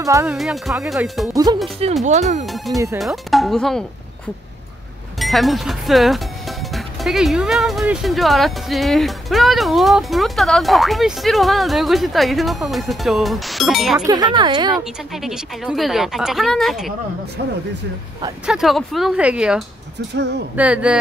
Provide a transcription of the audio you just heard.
많은 위한 가게가 있어. 오성국 씨는 뭐 하는 분이세요? 오성국 잘못 봤어요. 되게 유명한 분이신 줄 알았지. 그래가지고 우와 부럽다, 나도 박호비 씨로 하나 내고 싶다 이 생각하고 있었죠. 이거 바퀴 하나예요? 두 개죠? 아, 하나는? 하나. 차는 어디 있어요? 아, 차 저거 분홍색이요. 저 차요? 네네.